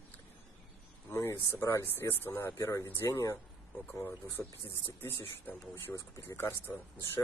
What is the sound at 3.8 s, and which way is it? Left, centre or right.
Speech, left.